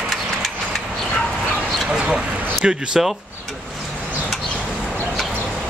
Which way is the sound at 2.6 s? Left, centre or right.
Centre.